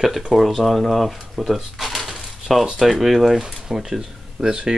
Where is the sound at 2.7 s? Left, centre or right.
Centre.